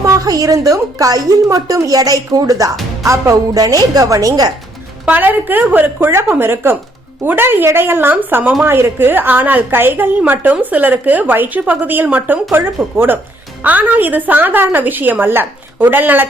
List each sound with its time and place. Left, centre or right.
0.0 s a woman's voice: right
3.0 s music: right
3.6 s a woman's voice: right
5.1 s a woman's voice: right